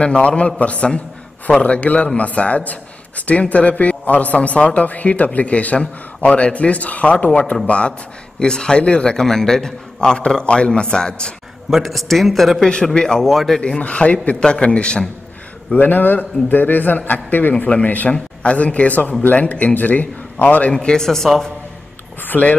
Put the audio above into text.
A normal person, for regular massage, steam therapy or some sort of heat application or at least hot water bath is highly recommended after oil massage. But steam therapy should be avoided in high pitta condition. Whenever there is an active inflammation, as in case of blunt injury or in cases of flare.